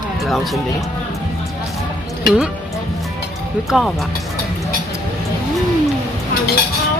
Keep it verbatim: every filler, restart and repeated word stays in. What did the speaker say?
ลองชิมดูดิ อืม วิกรอบอ่ะ